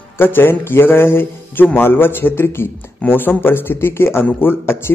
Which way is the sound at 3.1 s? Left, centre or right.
Left.